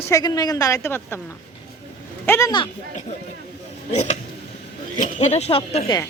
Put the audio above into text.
Second Magen দাঁড়াইতে পারতাম না। এটা না, এটা শক্ত কে?